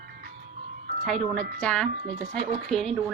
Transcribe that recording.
ใช้ดูนะจ๊ะ เดี๋ยวจะใช้โอเคให้ดู